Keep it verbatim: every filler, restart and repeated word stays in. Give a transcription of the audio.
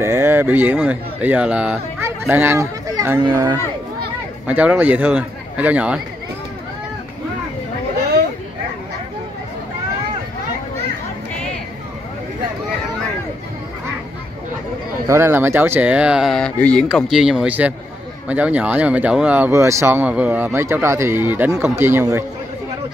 Để biểu diễn mọi người. Bây giờ là đang ăn ăn mấy cháu rất là dễ thương, mấy cháu nhỏ. Tối nay là mấy cháu sẽ biểu diễn cồng chiêng nha mọi người xem. Mấy cháu nhỏ nhưng mà mấy cháu vừa son mà vừa mấy cháu trai thì đánh cồng chiêng nha mọi người.